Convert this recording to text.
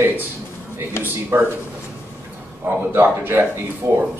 States at UC Berkeley, along with Dr. Jack D. Ford, who